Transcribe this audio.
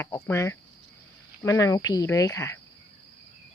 ออกมา มานั่งพี้เลยค่ะ